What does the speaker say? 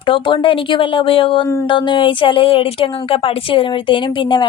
Laptop കൊണ്ട് എനിക്ക് വല്ല ഉപയോഗം ഉണ്ടോയെന്ന് ചോദിച്ചാൽ എഡിറ്റിങ്ങൊക്കെ പഠിച്ച് വരുമ്പോഴത്തേനും പിന്നെ.